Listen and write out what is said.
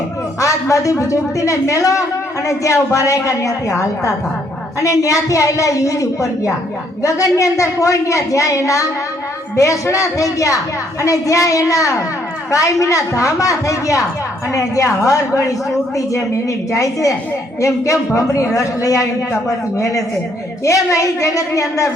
આજ બધું જુગતીને મેલો અને જ્યાં ઉભા રહ્યા ત્યાંથી હાલતા હતા અને ત્યાંથી આયલા યુજ ઉપર ગયા. ગગનની અંદર કોઈ ગયા, જ્યાં એના બેસણા થઈ ગયા અને જ્યાં એના કાયમીના ધામા થઈ ગયા અને જ્યાં હર ઘડી સુરતી જેમ એની જાય છે, એમ કેમ ભમરી રસ લઈ આવીને પછી મેલે છે, એમ અહીં જગતની અંદર.